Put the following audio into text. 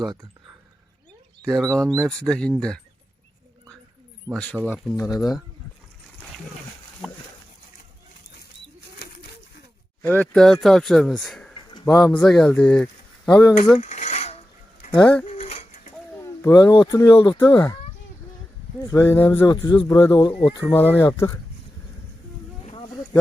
Zaten. Diğer kalanın hepsi de hindi. Maşallah bunlara da. Evet değerli takipçilerimiz. Bağımıza geldik. Ne yapıyorsun kızım? He? Buranın otunu yolduk değil mi? Şuraya ineğimize oturacağız. Buraya da oturma alanı yaptık.